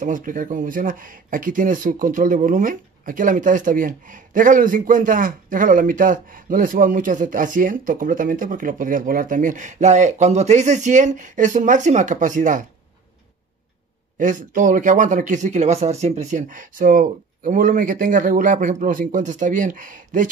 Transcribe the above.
Te vamos a explicar cómo funciona. Aquí tiene su control de volumen. Aquí a la mitad está bien. Déjalo en 50, déjalo a la mitad. No le subas mucho a 100 completamente porque lo podrías volar también. Cuando te dice 100 es su máxima capacidad. Es todo lo que aguanta, no quiere decir que le vas a dar siempre 100. So, un volumen que tenga regular, por ejemplo, 50 está bien. De hecho,